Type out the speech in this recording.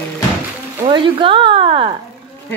What you got?